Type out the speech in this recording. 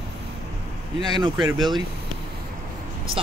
You're not got no credibility. Stop.